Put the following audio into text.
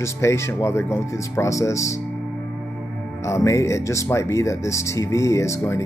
Just patient while they're going through this process. It just might be that this TV is going to